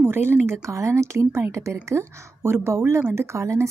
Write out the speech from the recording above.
முறையில் நீங்கள் காளானை க்ளீன் பண்ணிட்ட பிறகு ஒரு பவுலில் வந்து காளானை